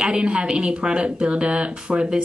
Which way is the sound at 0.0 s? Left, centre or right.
Centre.